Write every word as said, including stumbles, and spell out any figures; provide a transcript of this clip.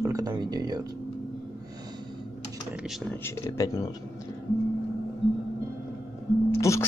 Сколько там видео идет? Отлично, пять минут. Туск.